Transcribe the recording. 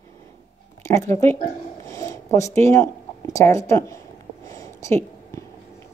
Eccolo qui, postino, certo, sì.